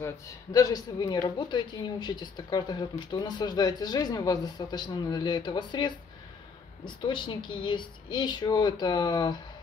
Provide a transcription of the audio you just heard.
Даже если вы не работаете, не учитесь, то карта говорит о том, что вы наслаждаетесь жизнью, у вас достаточно для этого средств, источники есть. И еще это.